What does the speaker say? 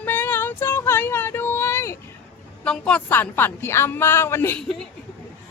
แม่น้ำเจ้าพระยาด้วย น้องกดสารฝันพี่อ้ำมากวันนี้